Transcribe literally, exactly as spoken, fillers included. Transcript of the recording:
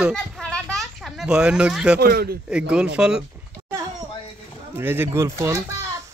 ভয়ানক ব্যাপার। এই গোলফল, এই যে গোলফল।